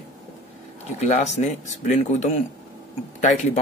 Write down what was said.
जो ग्लास ने इस बलून को एकदम टाइटली।